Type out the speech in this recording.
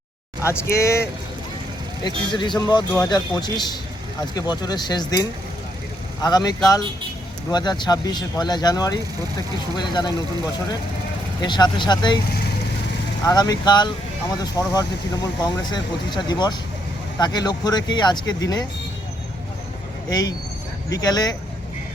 আজকে 31শে ডিসেম্বর 2025, আজকে বছরের শেষ দিন। আগামীকাল 2026-এ 1 জানুয়ারি, প্রত্যেককে শুভেচ্ছা জানাই নতুন বছরের। এর সাথে সাথেই আগামীকাল আমাদের সর্বভারতীয় তৃণমূল কংগ্রেসের প্রতিষ্ঠা দিবস, তাকে লক্ষ্য রেখেই আজকের দিনে এই বিকেলে।